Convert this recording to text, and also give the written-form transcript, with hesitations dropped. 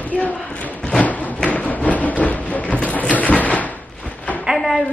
And I